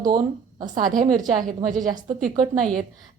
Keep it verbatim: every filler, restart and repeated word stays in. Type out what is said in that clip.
दोन साध्या मिरच्या आहेत, म्हणजे जास्त तिखट नाही आहेत.